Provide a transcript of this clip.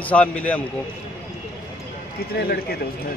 साहब मिले हमको। कितने लड़के थे उसमें?